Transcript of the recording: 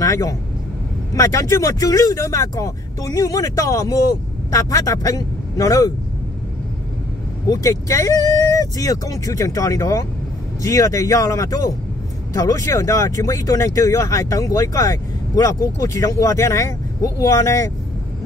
那用，mà chẳng chỉ một chữ lư nữa mà có tôi như muốn tỏ mua ta phá ta phanh nó đâu. Cú chạy chế chỉ ở công chúa chẳng cho đi đó, chỉ ở để do là mà tu thầu lúc xưa đó chỉ mới ít tôi này từ do hai tầng của cái cú là cú chỉ trong ua thế này cú ua này.